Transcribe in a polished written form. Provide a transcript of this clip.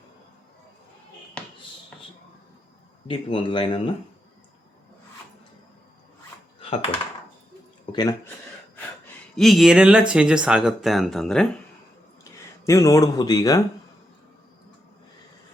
ಡೀಪಿಗೆ ಒಂದು ಲೈನನ್ನು ಹಾಕೊಳ್ಳಿ, ಓಕೆನಾ? ಈಗ ಏನೆಲ್ಲ ಚೇಂಜಸ್ ಆಗುತ್ತೆ ಅಂತಂದರೆ ನೀವು ನೋಡ್ಬೋದು ಈಗ.